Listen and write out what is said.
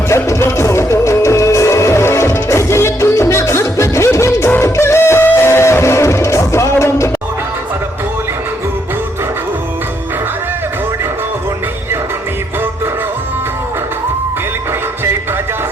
తత్వం vote. ప్రజలకున్న ఆత్మధైర్యం vote. ప్రభావం. పద పోలింగు బూతుకు, అరే ఓడిపో నీయకు నీ ఓటును, గెలిపించే ప్రజా.